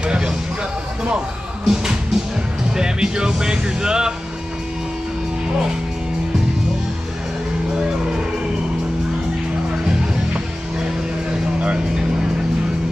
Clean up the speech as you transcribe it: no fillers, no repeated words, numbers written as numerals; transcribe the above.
Come on. Tammy Jo Baker's up. All right.